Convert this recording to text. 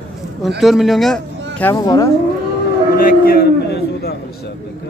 14 millionga kami bor, a? 12,5 million savdo qilishyapti.